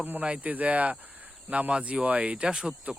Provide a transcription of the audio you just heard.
চরমোনাইতে যায় নামাজি হয়, এটা সত্য।